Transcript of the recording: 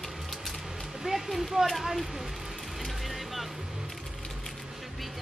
The baking powder, auntie. In the bag. Should be.